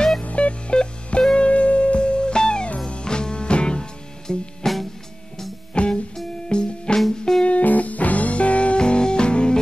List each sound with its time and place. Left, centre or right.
0.2 s music: left
4.3 s music: centre
5.7 s music: left
7.1 s music: centre
7.6 s music: left
8.7 s music: left